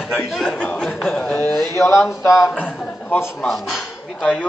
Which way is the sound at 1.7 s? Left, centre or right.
Left.